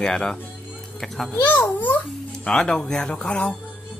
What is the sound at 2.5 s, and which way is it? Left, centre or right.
Speech, centre.